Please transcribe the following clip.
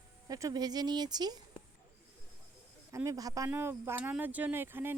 একটু ভেজে নিয়েছি। আমি ভাপানো বানানোর জন্য এখানে।